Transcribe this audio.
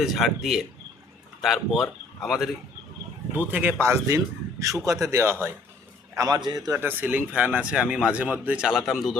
ঝাড় দিয়ে তারপর আমাদের 2 থেকে 5 দিন শুকাতে দেওয়া হয়। আমার যেহেতু একটা সিলিং ফ্যান আছে, আমি মাঝে মধ্যে চালাতাম। 2।